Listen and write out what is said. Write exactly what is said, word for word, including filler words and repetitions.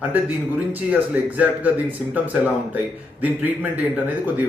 అంటే దీని గురించి అసలు ఎగ్జాక్ట్గా దీని సిమ్టమ్స్ ఎలా ఉంటాయి, దీని ట్రీట్మెంట్ ఏంటనేది కొద్దిగా.